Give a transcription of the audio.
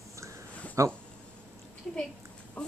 Oh. Hey, babe.